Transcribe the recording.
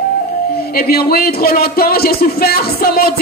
Eh bien oui, trop longtemps j'ai souffert sans mot.